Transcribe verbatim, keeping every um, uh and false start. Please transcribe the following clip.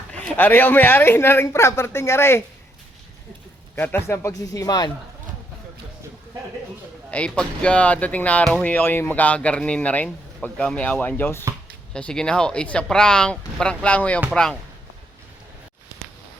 Ari ang may-ari na rin property nga ari. Katas ng pagsisiman. Ay pag ah, dating na araw ho, ako yung magkagarnin na rin. Pagka may awa ang Diyos. So sige na ho, it's a prank. Prank lang ho yung prank.